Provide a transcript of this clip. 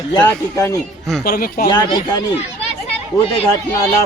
या ठिकाणी उद्घाटनाला.